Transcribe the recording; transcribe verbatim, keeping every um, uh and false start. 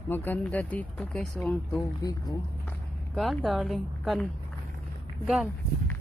Maganda dito, guys, oh, ang tubig, oh. Gal, darling. Kan. Gal.